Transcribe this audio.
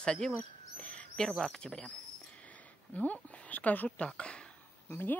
Садила 1 октября. Ну, скажу так, мне